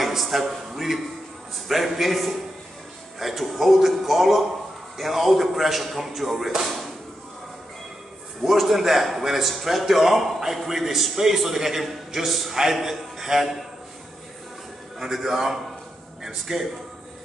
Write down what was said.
It's really, it's very painful. I have to hold the collar and all the pressure comes to your wrist. Worse than that, when I strap the arm, I create a space so that I can just hide the head under the arm and escape.